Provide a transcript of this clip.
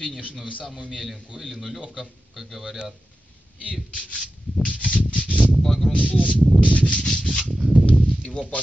Финишную, самую меленькую, или нулевка, как говорят. И по грунту его.